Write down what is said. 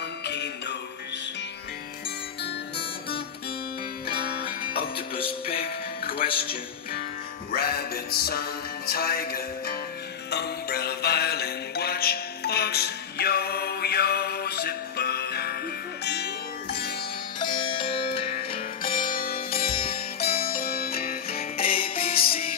Monkey nose. Octopus, pig, question. Rabbit, sun, tiger. Umbrella, violin, watch, fox, yo-yo, zipper. A, B, C.